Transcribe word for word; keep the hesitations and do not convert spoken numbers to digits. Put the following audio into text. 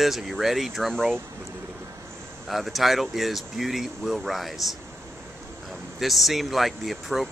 Are you ready? Drum roll. Uh, the title is Beauty Will Rise. Um, this seemed like the appropriate